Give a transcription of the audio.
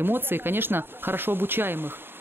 Эмоции, конечно, хорошо обучаемых.